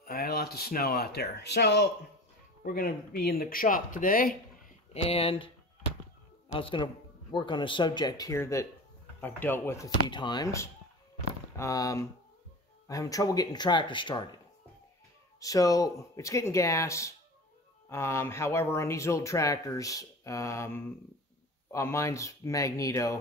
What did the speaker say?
I had lots of snow out there. So we're going to be in the shop today, and I was going to work on a subject here that I've dealt with a few times. I'm having trouble getting the tractor started. So it's getting gas. However, on these old tractors, mine's Magneto.